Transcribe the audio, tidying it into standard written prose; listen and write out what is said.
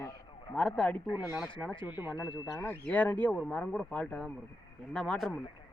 மரத்தை அடித்தூரில் நினச்சி நினச்சி விட்டு மண் நினச்சி விட்டாங்கன்னா கேரண்டியாக ஒரு மரம் கூட ஃபால்ட்டாக தான் இருக்கும், எந்த மாற்றமும் இல்லை.